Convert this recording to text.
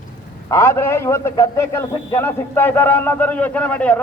ಆದ್ರೆ ಇವತ್ತು ಗದ್ದೆ ಕೆಲಸಕ್ಕೆ ಜನ ಸಿಗ್ತಾ ಇದಾರ ಅನ್ನೋದನ್ನು ಯೋಚನೆ ಮಾಡಿ.